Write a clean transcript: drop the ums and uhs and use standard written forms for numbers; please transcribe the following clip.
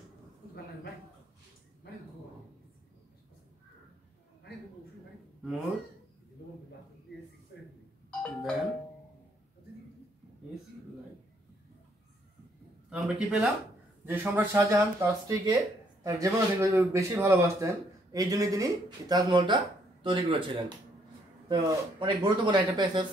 More than his life. আমরা কি পেলাম যে সম্রাট শাহজাহান তার স্ত্রীকে তার জীবন থেকে বেশি ভালোবাসতেন, এই জন্যই তিনি তাজমহলটা তৈরি করেছিলেন। তো অনেক গুরুত্বপূর্ণ একটা প্যাসেজ।